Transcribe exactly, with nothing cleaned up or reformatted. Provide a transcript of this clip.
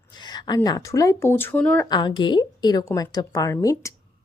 আর নাথুলায় পৌঁছানোর আগে এরকম একটা পারমিট।